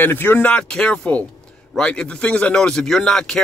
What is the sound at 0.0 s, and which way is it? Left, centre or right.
Speech, left.